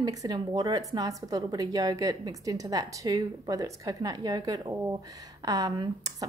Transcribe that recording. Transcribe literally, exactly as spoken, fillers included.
Mix it in water. It's nice with a little bit of yogurt mixed into that too, whether it's coconut yogurt or um, something.